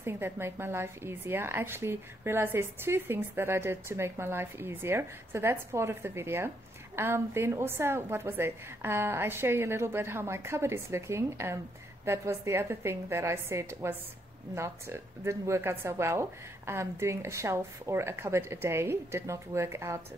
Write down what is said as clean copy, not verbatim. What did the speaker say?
Thing that made my life easier. I actually realized there's two things that I did to make my life easier. So that's part of the video. Then also, what was it? I show you a little bit how my cupboard is looking. That was the other thing that I said was not, didn't work out so well. Doing a shelf or a cupboard a day did not work out.